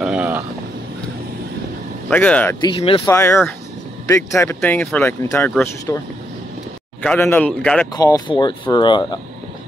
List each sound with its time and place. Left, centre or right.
0.0 s vehicle: centre
2.0 s speech: centre
2.6 s speech: left
3.1 s speech: centre
7.9 s speech: centre